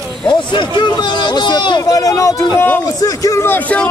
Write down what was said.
On circule vers le nord! On circule vers le nord, tout le monde! On circule vers Sherbrooke!